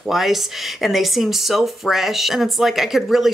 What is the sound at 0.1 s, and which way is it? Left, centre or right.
A woman's voice, centre.